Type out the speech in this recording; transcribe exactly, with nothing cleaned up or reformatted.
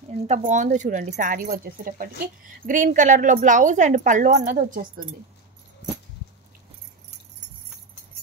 ఎంత బాగుందో చూడండి. శారీ వచ్చేసేటప్పటికి గ్రీన్ కలర్లో బ్లౌజ్ అండ్ పళ్ళు అన్నది వచ్చేస్తుంది.